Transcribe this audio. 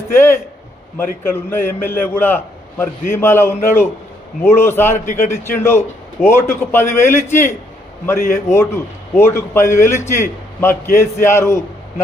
చేస్తే మరి ఇక్కడ ఉన్న ఎమ్మెల్యే కూడా మరి ధీమాలా ఉన్నాడు. మూడోసారి టికెట్ ఇచ్చిండు, ఓటుకు 10,000 ఇచ్చి, మరి ఓటుకు 10,000 ఇచ్చి మా కేసీఆర్.